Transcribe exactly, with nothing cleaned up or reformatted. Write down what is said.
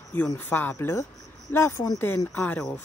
Une fable, La Fontaine are o.